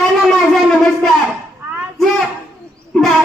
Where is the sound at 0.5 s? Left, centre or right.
Centre.